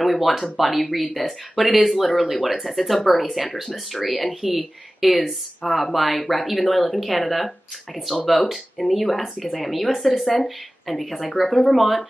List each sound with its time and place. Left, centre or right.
0.0 s speech: centre
5.7 s speech: centre